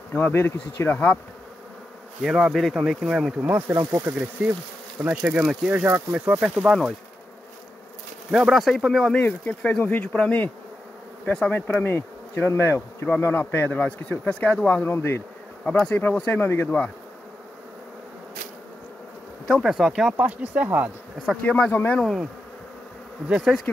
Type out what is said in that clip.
É uma abelha que se tira rápido. E ela é uma abelha também que não é muito mansa, ela é um pouco agressiva. Quando nós chegamos aqui, ela já começou a perturbar nós. Meu abraço aí para meu amigo, aquele que fez um vídeo pra mim, especialmente pra mim, tirando mel, tirou a mel na pedra lá, esqueci, parece que é Eduardo o nome dele. Um abraço aí pra você, meu amigo Eduardo. Então, pessoal, aqui é uma parte de cerrado. Essa aqui é mais ou menos um 16